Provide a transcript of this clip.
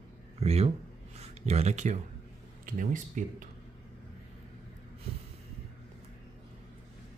Viu? E olha aqui, ó. Que nem um espeto.